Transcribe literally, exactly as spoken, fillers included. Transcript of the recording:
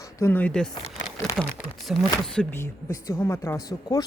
То воно йде с- отак, от, саме по собі, без цього матрасу. Коштує.